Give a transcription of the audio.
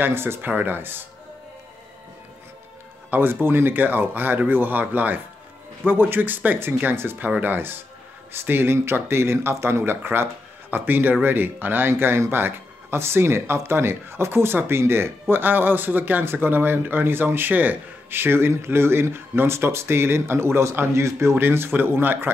Gangsta's Paradise. I was born in the ghetto. I had a real hard life. Well, what do you expect in Gangsta's Paradise? Stealing, drug dealing, I've done all that crap. I've been there already and I ain't going back. I've seen it, I've done it. Of course I've been there. Well, how else was a gangster going to earn his own share? Shooting, looting, non-stop stealing, and all those unused buildings for the all-night crack.